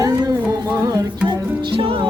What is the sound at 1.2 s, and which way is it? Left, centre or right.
Music, right.